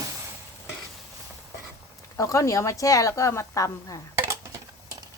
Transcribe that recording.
เอาข้าวเหนียวมาแช่แล้วก็เอามาตำค่ะ